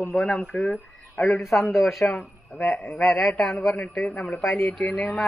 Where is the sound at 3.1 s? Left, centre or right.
Centre.